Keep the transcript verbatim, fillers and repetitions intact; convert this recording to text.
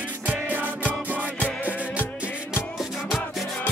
Sea como ayer y nunca más.